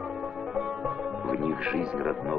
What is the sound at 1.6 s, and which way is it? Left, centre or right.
Speech, centre.